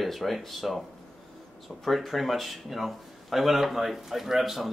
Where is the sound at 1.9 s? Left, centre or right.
Centre.